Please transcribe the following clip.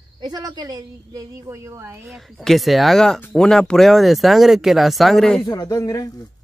Eso es lo que le digo yo a ella. Que se haga una prueba de sangre, que la sangre... Hizo las dos, mira.